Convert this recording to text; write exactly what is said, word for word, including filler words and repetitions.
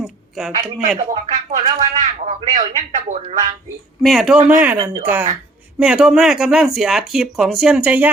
ก็ อันนี้ แม่ มันก็บอกคักโพดแล้วว่าล่างออกแล้วยังตะบนวางสิ แม่โทรมานั่นก็แม่โทรมากำลังสิอัดคลิปของเซียนชัยยา